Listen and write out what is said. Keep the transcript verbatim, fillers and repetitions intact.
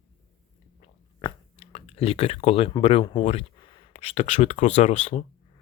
Лікар, коли брив, говорить, що так швидко заросло.